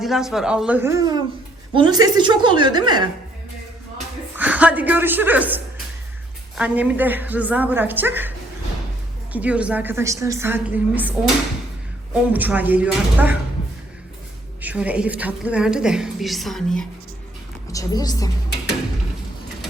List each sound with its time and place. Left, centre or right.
0.0 s a woman's voice: centre
4.4 s a woman's voice: centre
9.3 s a woman's voice: centre
12.1 s a woman's voice: centre
14.6 s a woman's voice: centre
17.7 s a woman's voice: centre